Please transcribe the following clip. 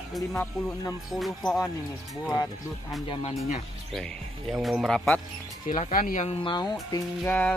50-60 pohon ini buat dut anjamaninya. Oke, yang mau merapat silakan, yang mau tinggal